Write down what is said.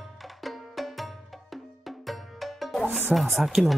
さあ、さっきの。